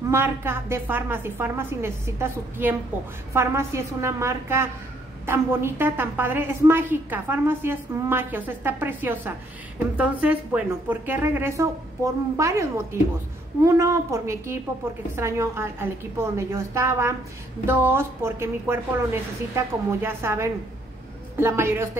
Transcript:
Marca de Farmasi. Farmasi necesita su tiempo. Farmasi es una marca tan bonita, tan padre, es mágica. Farmasi es magia, o sea, está preciosa. Entonces, bueno, ¿por qué regreso? Por varios motivos. Uno, por mi equipo, porque extraño al equipo donde yo estaba. Dos, porque mi cuerpo lo necesita, como ya saben, la mayoría de ustedes.